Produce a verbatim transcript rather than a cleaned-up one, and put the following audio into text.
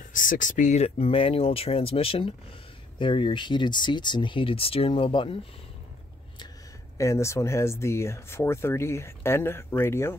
Six-speed manual transmission. There are your heated seats and heated steering wheel button. And this one has the four thirty N radio.